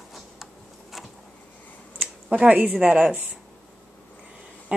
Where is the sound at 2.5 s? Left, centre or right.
Right.